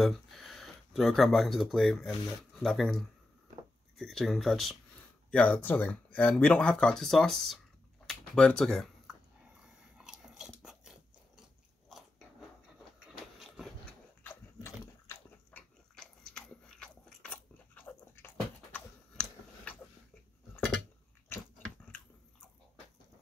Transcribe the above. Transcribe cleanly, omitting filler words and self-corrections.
Throw a crumb back into the plate and the napkin chicken clutch. Yeah, it's nothing. And we don't have katsu sauce, but it's okay.